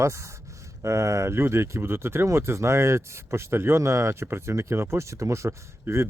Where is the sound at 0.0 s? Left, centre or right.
Right.